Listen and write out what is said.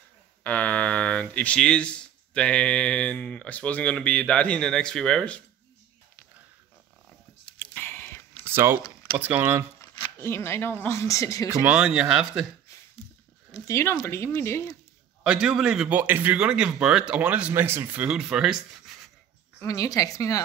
And if she is, then I suppose I'm going to be a daddy in the next few hours. So, what's going on? Ian, I don't want to do this. Come on, you have to. You don't believe me, do you? I do believe it, but if you're going to give birth, I want to just make some food first. When you text me that,